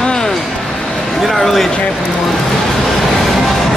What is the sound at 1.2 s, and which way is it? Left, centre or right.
Speech, centre.